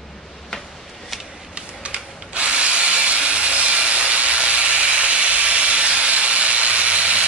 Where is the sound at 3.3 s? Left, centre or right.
Right.